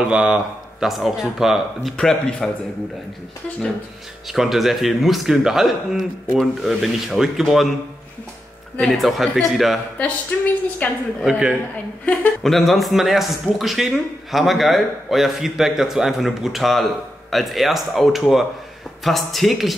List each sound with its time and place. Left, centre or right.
0.0 s a man's voice: centre
4.3 s a man's voice: centre
8.8 s a man's voice: centre
10.0 s a woman's voice: centre
11.2 s speech: centre
12.4 s a man's voice: centre